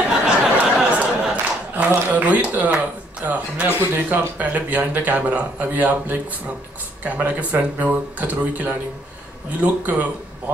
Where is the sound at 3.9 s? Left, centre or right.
Right.